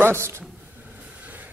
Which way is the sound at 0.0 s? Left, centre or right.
Right.